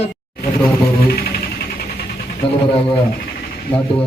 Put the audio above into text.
പ്രവർത്തകരെ, നല്ലവരായ നാട്ടുകാർ.